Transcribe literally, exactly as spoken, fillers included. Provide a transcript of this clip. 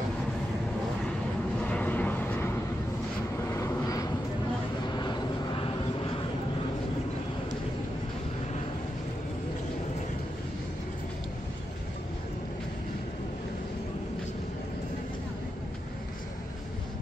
(no speech)